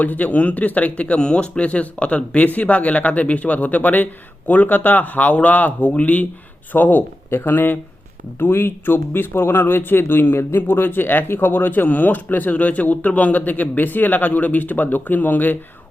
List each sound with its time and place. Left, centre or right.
0.0 s speech: left
7.3 s speech: left